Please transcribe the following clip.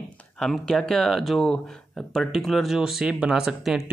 हम क्या क्या जो पर्टिकुलर जो शेप बना सकते हैं।